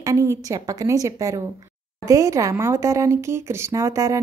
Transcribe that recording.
అని చెప్పకనే చెప్పారు. అదే రామావతారానికి కృష్ణావతారానికి.